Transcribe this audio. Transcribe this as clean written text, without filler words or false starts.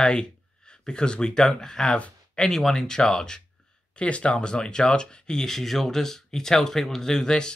UK because we don't have anyone in charge. Keir Starmer's not in charge. He issues orders. He tells people to do this.